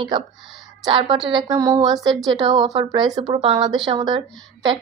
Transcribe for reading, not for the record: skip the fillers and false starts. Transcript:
Makeup 4 পার্টের একটা মহুয়া set, যেটাও অফার প্রাইসে পুরো বাংলাদেশে আমাদের।